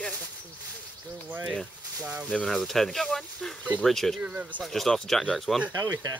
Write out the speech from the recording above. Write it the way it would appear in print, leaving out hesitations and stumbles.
Go away. Yeah. Cloud. Niven has a tench called Richard. You remember something? Just after Jack Jack's one. Hell yeah.